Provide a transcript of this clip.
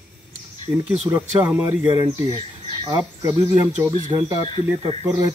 इनकी सुरक्षा हमारी गारंटी है। आप कभी भी, हम 24 घंटा आपके लिए तत्पर रहते।